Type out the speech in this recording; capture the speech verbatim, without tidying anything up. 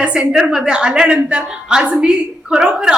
सेंटरमध्ये आल्यानंतर आज मी खरोखर.